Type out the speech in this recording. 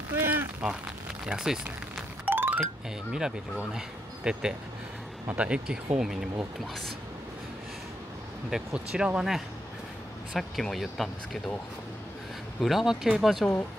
円。あ、安いですね。はい、ミラベルをね出て、また駅方面に戻ってます。で、こちらはね、さっきも言ったんですけど、浦和競馬場。